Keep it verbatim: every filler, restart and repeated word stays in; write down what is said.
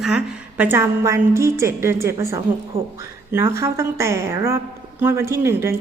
คะ ประจำวันที่ เจ็ด เดือน เจ็ดพศหกหกเนาะเข้าตั้งแต่รอบงวดวันที่ หนึ่ง เดือน